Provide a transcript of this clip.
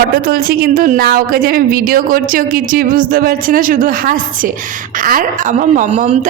Photo তুলছি, কিন্তু না, ওকে যে আমি ভিডিও করছি ও কিছুই বুঝতে পারছে না, শুধু হাসছে। আর আমার মাম্মাম তো।